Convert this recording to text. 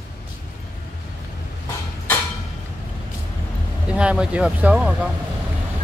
Chỉ 20 triệu hộp số rồi con.